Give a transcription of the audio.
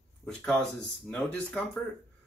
which causes no discomfort.